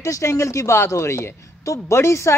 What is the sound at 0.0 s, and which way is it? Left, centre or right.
A woman's voice, left.